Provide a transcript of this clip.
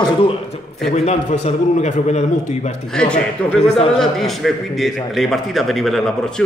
Tu frequentando, sei stato pure uno che ha frequentato molto i partiti. No? Certo, ho frequentato tantissimo e quindi le partite avveniva l'elaborazione.